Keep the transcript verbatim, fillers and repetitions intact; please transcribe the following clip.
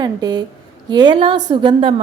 అంటే ఏలా సుగంధ.